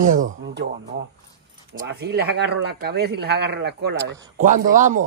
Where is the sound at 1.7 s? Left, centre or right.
Right.